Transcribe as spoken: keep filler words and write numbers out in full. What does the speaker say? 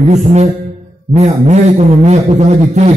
Δημιουργήσουμε μια νέα οικονομία που έχει ανάγκη και η